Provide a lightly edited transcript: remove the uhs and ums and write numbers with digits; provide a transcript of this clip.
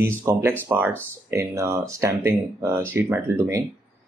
These complex parts in stamping sheet metal domain.